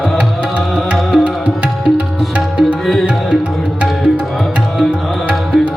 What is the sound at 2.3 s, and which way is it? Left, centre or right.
Music, right.